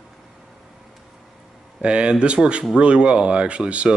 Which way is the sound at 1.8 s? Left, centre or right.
Right.